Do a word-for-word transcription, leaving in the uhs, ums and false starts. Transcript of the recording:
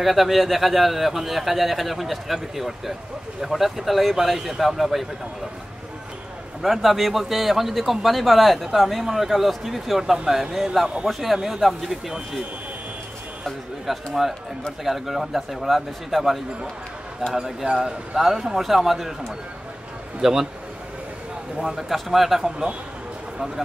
আমি দেখা যায় এখন এক হাজার এক হাজার পঞ্চাশ টাকা বিক্রি করতে হয়। হঠাৎ কিতা লাগি বাড়াইছে তা আমরা বাড়ি পাইতাম পারলাম না। আমরা দাবি বলতে এখন যদি কোম্পানি বাড়ায় তো আমি মনে রাখা লস কি বিক্রি করতাম না, আমি অবশ্যই আমিও দাম দিয়ে বিক্রি করছি। কাস্টমার এক ঘর থেকে আরেক ঘর এখন যাচাই করা বেশিটা বাড়িয়ে দিব, তাহলে গিয়া তারও সমস্যা আমাদেরও সমস্যা। যেমন যেমন কাস্টমার একটা কমলো। আপনার দোকান।